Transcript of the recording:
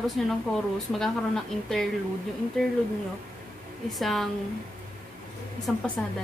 Tapos nyo ng chorus, magkakaroon ng interlude. Yung interlude nyo, isang pasada.